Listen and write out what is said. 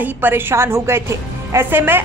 ही परेशान हो गए थे। ऐसे में